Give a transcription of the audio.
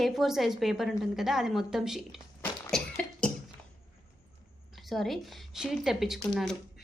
A4 size paper ఉంటుంది కదా, అది మొత్తం షీట్ తెప్పించుకున్నారు.